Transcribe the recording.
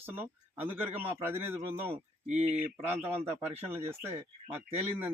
చేస్తున్నాం. అందుకొరకు మా ప్రతినిధి బృందం ఈ ప్రాంతం అంతా పరిశీలన చేస్తే మాకు తేలింది.